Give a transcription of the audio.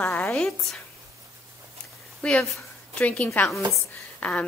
We have drinking fountains.